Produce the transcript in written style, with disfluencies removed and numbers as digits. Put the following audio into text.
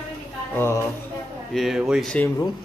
ये वही same room.